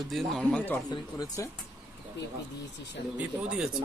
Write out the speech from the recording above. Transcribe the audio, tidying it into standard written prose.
দিয়ে নর্মাল তরকারি করেছে, পেঁপে দিয়েছি সাথে। পেঁপেও দিয়েছে।